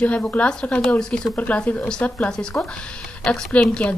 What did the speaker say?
जो है वो क्लास रखा गया और उसकी सुपर क्लासेस और सब क्लासेस को एक्सप्लेन किया।